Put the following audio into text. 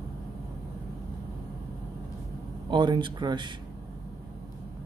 Orange Crush.